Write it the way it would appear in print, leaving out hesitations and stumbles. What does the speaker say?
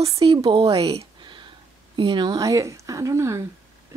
Boy. You know, I don't know.